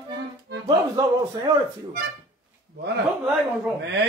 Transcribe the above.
Vamos louvar o Senhor, tio? Bora. Vamos lá, irmão João. Amém.